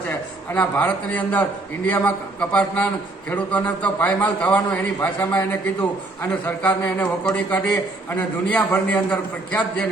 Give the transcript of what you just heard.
છે અને આ ભારતની અંદર ઇન્ડિયામાં કપાસના ખેડૂતોને તો પાયમાલ થવાનું એની ભાષામાં એને કીધું અને સરકારને એને વખોડી કાઢી અને દુનિયાભરની અંદર પ્રખ્યાત જે.